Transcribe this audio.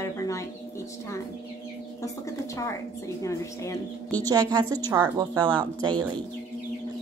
Overnight each time. Let's look at the chart so you can understand. Each egg has a chart we'll fill out daily.